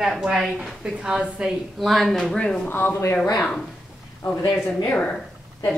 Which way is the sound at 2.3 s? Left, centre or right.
Centre.